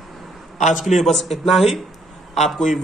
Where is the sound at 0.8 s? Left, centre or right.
Centre.